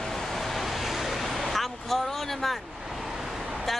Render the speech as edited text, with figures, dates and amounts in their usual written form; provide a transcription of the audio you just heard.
همکاران من. در